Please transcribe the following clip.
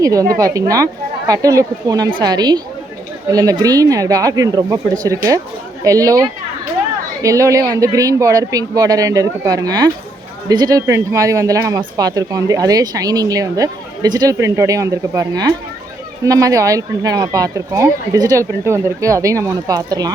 இது வந்து பார்த்திங்கன்னா பட்டு லுக்கு பூனம் சாரீ. இதில் இந்த green, dark green ரொம்ப பிடிச்சிருக்கு. எல்லோலேயே வந்து green border, pink border ரெண்டு இருக்குது பாருங்கள். டிஜிட்டல் பிரிண்ட் மாதிரி வந்துலாம் நம்ம பார்த்துருக்கோம். வந்து அதே ஷைனிங்லேயே வந்து டிஜிட்டல் பிரிண்ட்டோடய வந்திருக்கு பாருங்கள். இந்த மாதிரி ஆயில் பிரிண்ட்லாம் நம்ம பார்த்துருக்கோம். டிஜிட்டல் பிரிண்ட்டும் வந்திருக்கு. அதையும் நம்ம ஒன்று பார்த்துடலாம்.